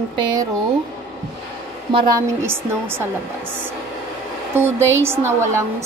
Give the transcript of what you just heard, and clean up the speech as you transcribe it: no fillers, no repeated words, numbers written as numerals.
Pero maraming snow sa labas. 2 days na walang